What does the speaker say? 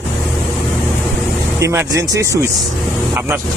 Emergency switch আপনার।